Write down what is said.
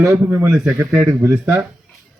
లోపు మిమ్మల్ని సెక్రటేరియట్కి పిలుస్తా.